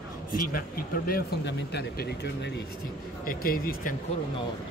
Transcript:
Sì, ma il problema fondamentale per i giornalisti è che esiste ancora un ordine.